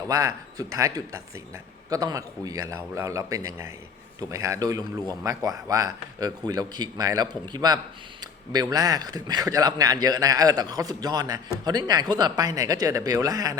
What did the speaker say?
ว่าสุดท้ายจุดตัดสินนะก็ต้องมาคุยกันแล้วเป็นยังไงถูกไหมฮะโดยรวมๆมากกว่าว่าเออคุยแล้วคลิกไหมแล้วผมคิดว่า เบลล่าถึงแม้เขาจะรับงานเยอะนะเออแต่เขาสุดยอดนะเขาได้งานโฆษณาไปไหนก็เจอแต่เบลล่านะ